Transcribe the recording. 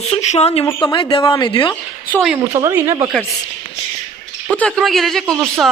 Şu an yumurtlamaya devam ediyor. Son yumurtalara yine bakarız. Bu takıma gelecek olursa.